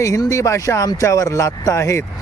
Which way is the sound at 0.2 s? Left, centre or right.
Left.